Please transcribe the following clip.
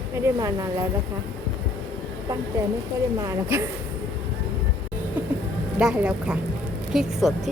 ไม่ได้มานานแล้วนะคะ ตั้งใจไม่ค่อยได้มานะคะ ได้แล้วค่ะพริกสดที่